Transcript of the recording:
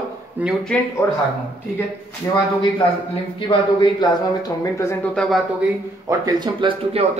Nutrient और hormone, ठीक है। ये बात हो गई, लिम्फ की बात हो गई, प्लाज्मा में थ्रोम्बिन प्रेजेंट होता है बात हो गई, और कैल्शियम +2 क्या होता है?